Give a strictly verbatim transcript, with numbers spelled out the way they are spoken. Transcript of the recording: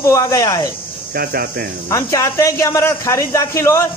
हुआ गया है। क्या चाहते हैं? हम चाहते हैं कि हमारा खारिज दाखिल हो।